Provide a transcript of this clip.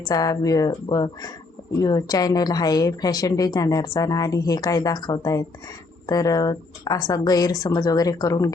Channel आहे fashion डिझायनरचा आणि हे काय दाखवतायत, तर असा गैरसमज वगैरे करून.